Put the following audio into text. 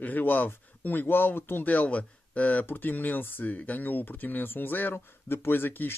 Rio Ave 1 igual. Tondela Portimonense ganhou o Portimonense 1-0. Depois aqui